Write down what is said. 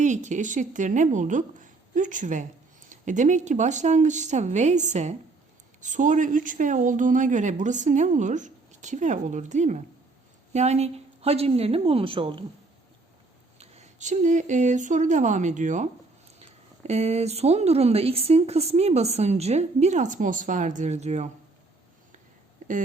V2 eşittir ne bulduk? 3V. Demek ki başlangıçta V ise sonra 3V olduğuna göre burası ne olur? 2V olur, değil mi? Yani hacimlerini bulmuş oldum. Şimdi soru devam ediyor. Son durumda X'in kısmi basıncı 1 atmosferdir diyor.